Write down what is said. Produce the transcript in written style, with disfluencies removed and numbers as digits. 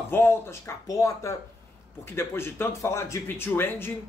Voltas, capota, porque depois de tanto falar GP2 Engine,